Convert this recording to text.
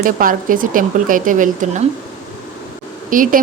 Park చేసి టెంపుల్కి అయితే వెళ్తున్నాం. ఈ